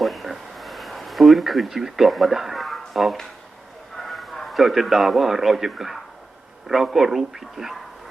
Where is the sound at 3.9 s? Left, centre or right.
Centre.